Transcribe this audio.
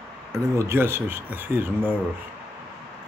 Little Justice and Fearsome Murders.